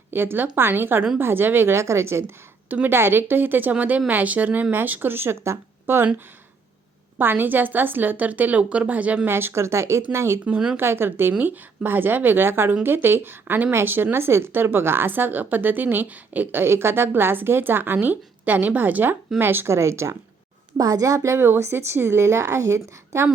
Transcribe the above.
यातलं पाणी काढून भाज्या वेगळ्या करायच्या आहेत. तुम्ही डायरेक्टही त्याच्यामध्ये मॅशरने मॅश करू शकता, पण पाणी जास्त असलं तर ते लवकर भाज्या मॅश करता येत नाहीत. म्हणून काय करते मी, भाज्या वेगळ्या काढून घेते आणि मॅशर नसेल तर बघा असा पद्धतीने एखादा ग्लास घ्यायचा आणि त्याने भाज्या मॅश करायच्या. भाज्या आपल्या व्यवस्थित शिजलेल्या आहेत. त्यामुळे.